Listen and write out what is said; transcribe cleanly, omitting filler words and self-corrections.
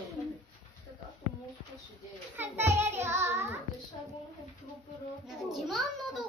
反対やるよ。なんか自慢の動